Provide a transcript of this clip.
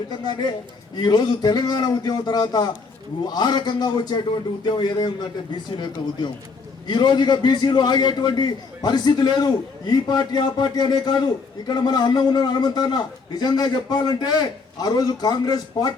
విధంగానే ఈ రోజు తెలంగాణ ఉద్యమం తర్వాత ఆ రకంగా వచ్చేటువంటి ఉద్యమం ఏదై ఉందంటే బీసీల యొక్క ఉద్యమం. ఈ రోజుగా బీసీలు ఆగేటువంటి పరిస్థితి లేదు. ఈ పార్టీ ఆ పార్టీ అనే కాదు, ఇక్కడ మన అన్న ఉన్న హనుమంతన్న నిజంగా చెప్పాలంటే ఆ రోజు కాంగ్రెస్ పార్టీ.